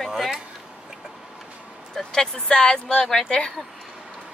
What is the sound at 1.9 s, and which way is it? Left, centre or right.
Speech, centre.